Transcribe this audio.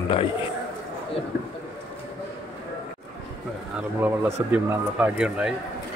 ഉണ്ടായി. ആറന്മുള വള്ളസദ്യ ഉണ്ണാനുള്ള ഭാഗ്യമുണ്ടായി.